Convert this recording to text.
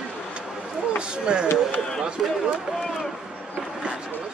Boss man.